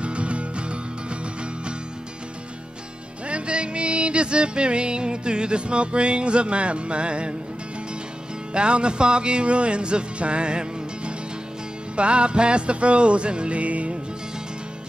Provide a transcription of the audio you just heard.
And take me disappearing through the smoke rings of my mind, down the foggy ruins of time, far past the frozen leaves.